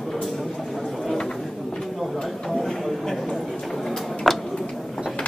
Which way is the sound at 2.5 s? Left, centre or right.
Centre.